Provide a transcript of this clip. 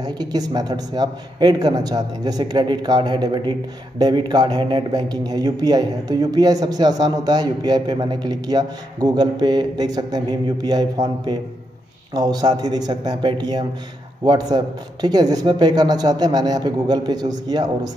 है कि किस मेथड से आप ऐड करना चाहते हैं। जैसे क्रेडिट कार्ड है, डेबिट कार्ड है, नेट बैंकिंग है, यूपीआई है। तो यूपीआई सबसे आसान होता है। यूपीआई पे मैंने क्लिक किया, गूगल पे देख सकते हैं, भीम यूपीआई, फ़ोन पे, और साथ ही देख सकते हैं पेटीएम, व्हाट्सएप, ठीक है, जिसमें पे करना चाहते हैं। मैंने यहाँ पे गूगल पे चूज़ किया और उस।